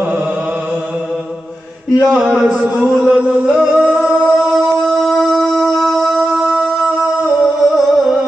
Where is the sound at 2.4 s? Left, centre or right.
Right.